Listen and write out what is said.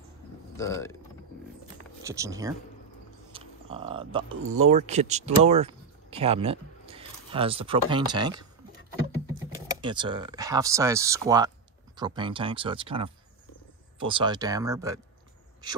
The kitchen here. The lower cabinet has the propane tank. It's a half-size squat propane tank, so it's kind of full-size diameter, but short.